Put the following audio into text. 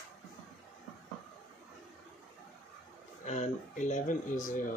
And 11 is here.